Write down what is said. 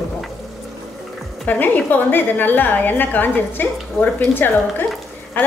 பாருங்க, இப்போ வந்து இது நல்லா எண்ணெய் காஞ்சிருச்சு. ஒரு பிஞ்ச் அளவுக்கு.